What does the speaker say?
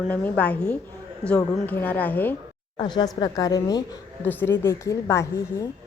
मी बाही जोडून घेणार आहे. अशाच प्रकारे मी दुसरी देखील बाही ही.